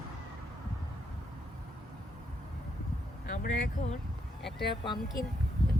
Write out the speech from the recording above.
আমরা এখন একটা পামকিন।